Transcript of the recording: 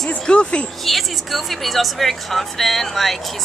He's goofy. He is. He's goofy, but he's also very confident. Like, he's